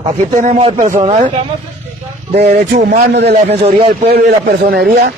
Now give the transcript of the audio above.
Aquí tenemos al personal de Derechos Humanos, de la Defensoría del Pueblo y de la Personería.